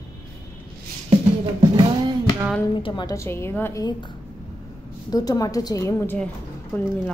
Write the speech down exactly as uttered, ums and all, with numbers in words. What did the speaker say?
ये रख दिया है। दाल में टमाटर चाहिएगा, एक दो टमाटर चाहिए मुझे कुल मिला।